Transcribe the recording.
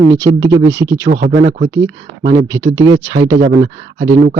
নিচের দিকে বেশি কিছু হবে না ক্ষতি, মানে ভিতর দিকে ছাইটা যাবে না। আর রেণুকা।